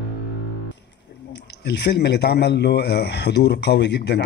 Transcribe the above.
الفيلم اللي اتعمل له حضور قوي جدا.